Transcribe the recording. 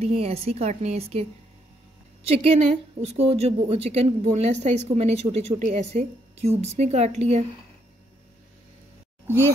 दिए, ऐसे ही काटने हैं इसके। चिकन है, उसको जो चिकन बोनलेस था इसको मैंने छोटे छोटे ऐसे क्यूब्स में काट लिया। ये।